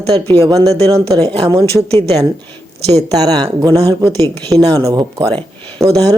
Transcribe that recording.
তার প্রিয় বান্দাদের অন্তরে এমন শক্তি দেন যে তারা গুনাহের প্রতি ঘৃণা অনুভব করে। উদাহরণ।